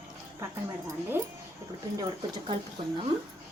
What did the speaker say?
పక్కన పెడదామండి. ఇప్పుడు పిండి ఒకటి కొంచెం కలుపుకుందాం.